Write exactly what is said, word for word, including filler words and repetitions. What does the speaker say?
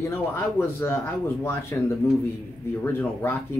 You know, I was uh, I was watching the movie, the original Rocky.